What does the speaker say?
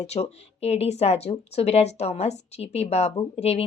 AD Saju, Subiraj Thomas, TP Babu, Ravi.